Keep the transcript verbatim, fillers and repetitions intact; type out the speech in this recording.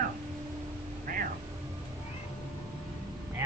Meow.